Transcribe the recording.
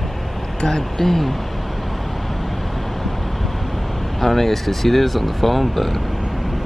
God dang. I don't know if you guys can see this on the phone, but.